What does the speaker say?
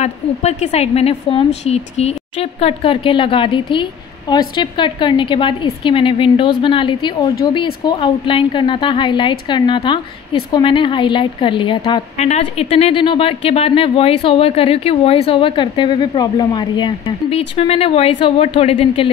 ऊपर की साइड मैंने फॉर्म शीट की स्ट्रिप कट करके लगा दी थी और स्ट्रिप कट करने के बाद इसकी मैंने विंडोज़ बना ली थी और जो भी इसको आउटलाइन करना था, हाईलाइट करना था, इसको मैंने हाईलाइट कर लिया था। एंड आज इतने दिनों के बाद मैं वॉइस ओवर कर रही हूँ कि वॉइस ओवर करते हुए भी प्रॉब्लम आ रही है। बीच में मैंने वॉइस ओवर थोड़े दिन के लिए।